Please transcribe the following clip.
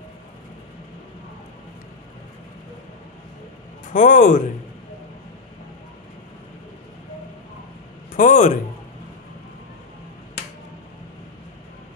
4, 4.